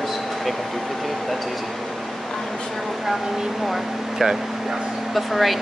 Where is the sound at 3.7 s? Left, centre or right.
Centre.